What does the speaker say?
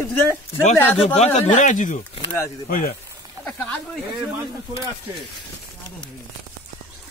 বস্তা ধরে আছি তো। ধরে আছি তো। একটা কাজ করি, চলে আসছে।